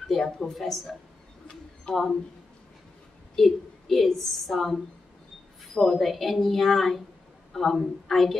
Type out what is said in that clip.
Their professor. It is for the NEI, I